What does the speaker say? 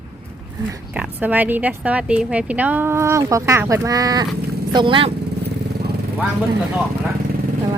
กับสวัสดีและสวัสดีพ่อพี่น้องพอข้าเพิ่นมาส่งน้ำ วางเบิ้ลกระสอบมาละ แต่ว่